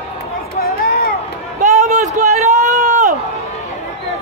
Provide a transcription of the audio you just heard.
¡Vamos, Cuadrado!